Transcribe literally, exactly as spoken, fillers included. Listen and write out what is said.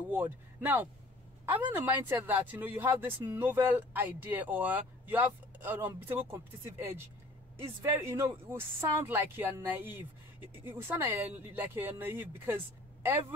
World. Now, having the mindset that, you know, you have this novel idea or you have an unbeatable competitive edge is very, you know, it will sound like you are naive. It, it will sound like, like you're naive because every